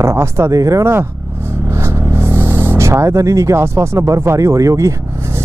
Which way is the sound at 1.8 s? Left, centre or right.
Right.